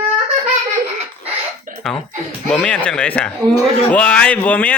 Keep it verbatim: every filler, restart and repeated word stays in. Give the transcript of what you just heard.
เอ้าบ่แม่นจังไดซะ วายบ่แม่น.